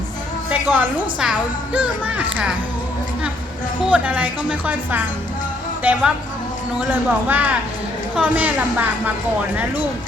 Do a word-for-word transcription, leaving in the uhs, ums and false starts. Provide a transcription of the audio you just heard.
แต่ก่อนลูกสาวดื้อมากค่ะอ่ะพูดอะไรก็ไม่ค่อยฟัง แต่ว่าหนูเลยบอกว่าพ่อแม่ลำบากมาก่อนนะลูก